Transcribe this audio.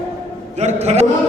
जर खरं.